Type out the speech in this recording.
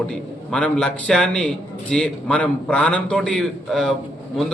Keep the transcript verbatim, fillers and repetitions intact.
మనం లక్ష్యాన్ని జీ మనం ప్రాణంతో ముందు.